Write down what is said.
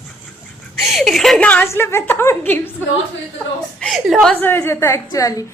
এখানে না আসলে পেতাম গিফট, লস হয়ে যেত অ্যাকচুয়ালি।